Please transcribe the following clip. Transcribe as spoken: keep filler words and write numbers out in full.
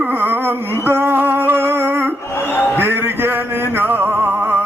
Bir gelin.